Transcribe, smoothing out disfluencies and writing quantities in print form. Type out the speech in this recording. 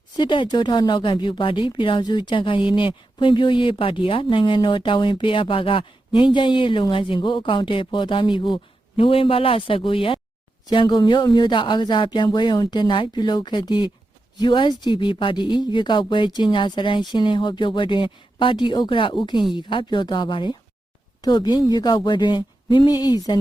စစ်တပ်ကျောထောက်နောက်ခံပြုပါတီပြည်ထောင်စုကြံ့ခိုင်ရေးနှင့်ဖွံ့ဖြိုးရေးပါတီအားနိုင်ငံတော်တာဝန်ပေးအပ်ပါကငြိမ်းချမ်းရေးလုပ်ငန်းစဉ်ကိုအကောင်အထည်ဖော်သွားမည်ဟုနိုဝင်ဘာလ19ရက်ရန်ကုန်မြို့အမျိုးသားအားကစားပြိုင်ပွဲရုံတစ်၌ပြုလုပ်ခဲ့သည့် USDP ပါတီ၏ရွေးကောက်ပွဲကြေညာစာတမ်းရှင်းလင်းဟောပြောပွဲတွင်ပါတီဥက္ကဋ္ဌဦးခင်ရီကပြောသွားပါတယ်။ထို့ပြင်ရွေးကောက်ပွဲတွင်မိမိ၏ဇ